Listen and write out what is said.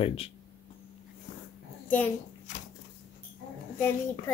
Then he put.